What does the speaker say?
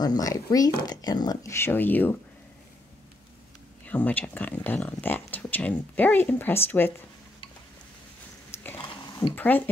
On my wreath, and let me show you how much I've gotten done on that, which I'm very impressed with.